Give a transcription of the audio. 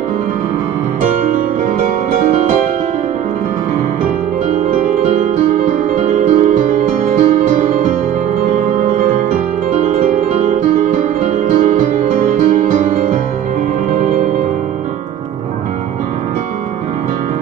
(no speech)